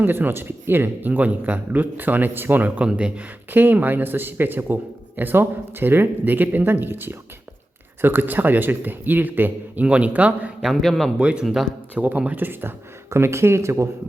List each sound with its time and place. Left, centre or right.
0.0 s speech: right
1.1 s a man's voice: right
3.5 s a man's voice: right
9.8 s speech: right
10.8 s a man's voice: centre
11.2 s speech: right
11.4 s a man's voice: centre
11.9 s a man's voice: right
13.1 s speech: right